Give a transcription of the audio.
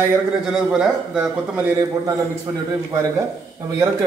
நான் ஏற்கனவே சொன்னது போல் இந்த கொத்தமல்லி இலையை போட்டு நல்லா மிக்ஸ் பண்ணி விட்டு இப்போ பாருங்க, நம்ம இறக்க.